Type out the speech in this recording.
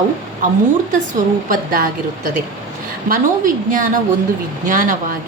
ಅಮೂರ್ತ ಸ್ವರೂಪದ್ದಾಗಿರುತ್ತದೆ. ಮನೋವಿಜ್ಞಾನ ಒಂದು ವಿಜ್ಞಾನವಾಗಿ.